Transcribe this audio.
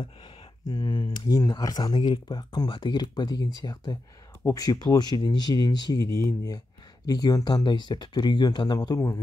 Ең арзаны керек па, қымбаты керек па деген сияқты. Общий площади нешеден нешеге дейін, иә. Регион таңдайсыздар, тіпті регион таңдамақ түгіл.